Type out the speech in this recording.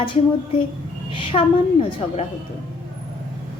মাঝে মধ্যে সামান্য ঝগড়া হতো।